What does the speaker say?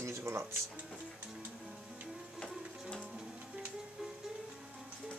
Musical notes.